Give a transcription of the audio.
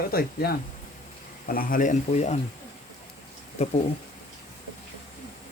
Ito, yan. Pananghalian po yan. Ito po, oh.